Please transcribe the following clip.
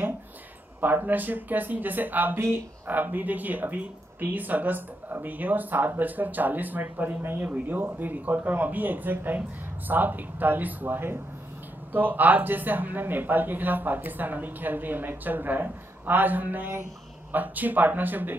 Partnership कैसी, जैसे अभी देखिए, अभी 30 अगस्त अभी है और 7:40 पर ही मैं ये वीडियो अभी रिकॉर्ड कर रहा हूँ। अभी एग्जैक्ट टाइम 7:41 हुआ है। तो आज जैसे हमने नेपाल के खिलाफ पाकिस्तान अभी खेल रही है, मैच चल रहा है, आज हमने अच्छी पार्टनरशिप।